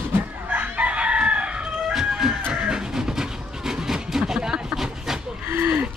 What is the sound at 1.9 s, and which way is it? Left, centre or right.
Music, centre.